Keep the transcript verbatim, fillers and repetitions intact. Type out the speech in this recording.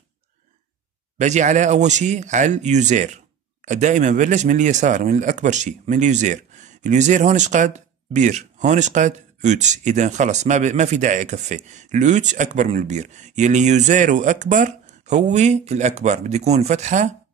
باجي على أول شيء على ال yüzer، دائما ببلش من اليسار، من الأكبر شيء، من ال yüzer. ال yüzer هون إيش قد؟ Bir. هون إيش قد؟ Üç. إذا خلص ما ب... ما في داعي اكفي، ال üç أكبر من ال bir. يلي yüzeri أكبر هو الأكبر، بدي يكون فتحه.